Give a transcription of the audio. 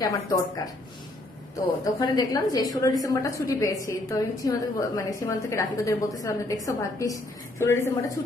আমার দরকার। তো ওখানে দেখলাম যে 16 ডিসেম্বরটা ছুটি পেয়েছি। তো আমি সীমান্তকে রাফিকদের বলতেছিলাম যে দেখছো ভাগ্যিস 16 ডিসেম্বরটা ছুটি।